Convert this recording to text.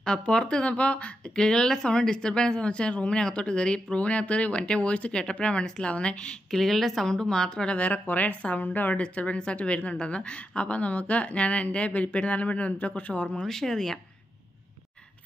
പുറത്ത് നിന്നപ്പോൾ കിളികളുടെ sound disturbance എന്ന് വെച്ചാൽ റൂമിനകത്തോട്ട് കയറി. റൂമിനകത്ത് കയറി എന്റെ വോയിസ് കേട്ടപ്പോഴാണ് മനസ്സിലാവുന്നത് കിളികളുടെ സൗണ്ട് മാത്രമല്ല വേറെ കുറേ സൗണ്ട് അവിടെ ഡിസ്റ്റർബൻസ് ആയിട്ട് വരുന്നുണ്ടെന്ന്. അപ്പോൾ നമുക്ക് ഞാൻ എന്റെ ബലിപ്പെരുന്നാളിനെ പറ്റി കുറച്ച് ഓർമ്മകൾ ഷെയർ ചെയ്യാം.